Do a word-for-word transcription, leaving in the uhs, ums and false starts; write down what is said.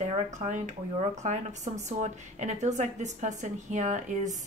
They're a client or you're a client of some sort, and it feels like this person here is